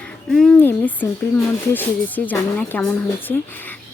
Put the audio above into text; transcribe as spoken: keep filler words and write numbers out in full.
এমনি সিম্পল মধ্যে সেজেছি, জানি না কেমন হয়েছে।